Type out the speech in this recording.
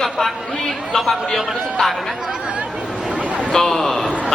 กับฟังที่เราฟังคนเดียวมันรู้สึกต่างกันไหม ก็